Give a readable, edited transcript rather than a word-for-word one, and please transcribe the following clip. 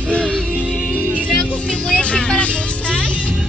Y luego me voy aquí para posar.